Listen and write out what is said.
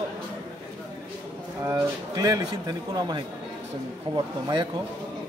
Clearly chini thani kuno omo hai chwng khobor to maya kho.